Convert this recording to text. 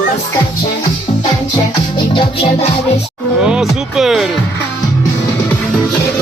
Skaczę, tańczę i dobrze bawię się. O, super!